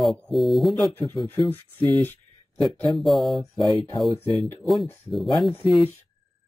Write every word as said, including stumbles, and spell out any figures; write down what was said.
hundertfünfundfünfzig, September zweitausendzwanzig.